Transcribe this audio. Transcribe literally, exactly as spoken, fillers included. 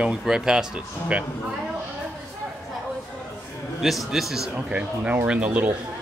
Going right past it. Okay. This this is okay. Well, now we're in the little.